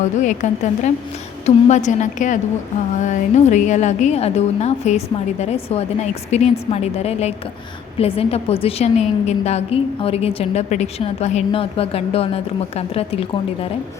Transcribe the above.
ಹೌದು, ಏಕಂತಂದರೆ ತುಂಬ ಜನಕ್ಕೆ ಅದು ಏನು ರಿಯಲಾಗಿ ಅದನ್ನು ಫೇಸ್ ಮಾಡಿದ್ದಾರೆ. ಸೊ ಅದನ್ನು ಎಕ್ಸ್ಪೀರಿಯೆನ್ಸ್ ಮಾಡಿದ್ದಾರೆ. ಲೈಕ್ ಪ್ಲೆಸೆಂಟ ಪೊಸಿಷನಿಂಗಿಂದಾಗಿ ಅವರಿಗೆ ಜೆಂಡರ್ ಪ್ರಿಡಿಕ್ಷನ್ ಅಥವಾ ಹೆಣ್ಣು ಅಥವಾ ಗಂಡು ಅನ್ನೋದ್ರ ಮುಖಾಂತರ ತಿಳ್ಕೊಂಡಿದ್ದಾರೆ.